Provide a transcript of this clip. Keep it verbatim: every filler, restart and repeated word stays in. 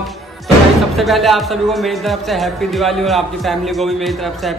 तो भाई सबसे पहले आप सभी को मेरी तरफ से हैप्पी दिवाली और आपकी फैमिली को भी मेरी तरफ से।